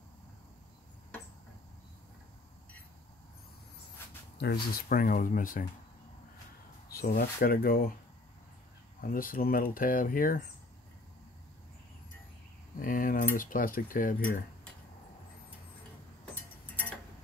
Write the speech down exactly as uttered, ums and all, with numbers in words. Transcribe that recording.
There's the spring I was missing. So that's gotta go on this little metal tab here and on this plastic tab here.